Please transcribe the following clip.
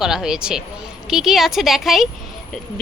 করা হয়েছে। কি কি আছে দেখাই।